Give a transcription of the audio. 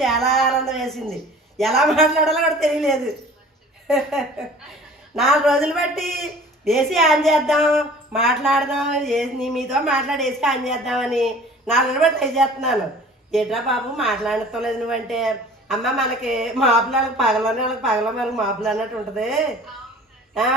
చాలా ఆనందం వేసింది. ఎలా మాట్లాడాలో కూడా తెలియలేదు. 4 రోజులు బట్టి ఏసీ ఆన్ చేద్దాం, మాట్లాడదాం, మీతో మాట్లాడేసి ఆన్ చేద్దామని 4 రోజులు బట్టి ట్రై చేస్తున్నాను. ఏట్రా బాబు మాట్లాడటం లేదు నువ్వంటే, అమ్మ మనకి మాపులు వాళ్ళకి పగలని వాళ్ళకి పగల మనకి మాపులు అన్నట్టు ఉంటుంది.